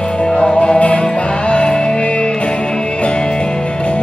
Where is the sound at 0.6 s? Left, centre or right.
Left.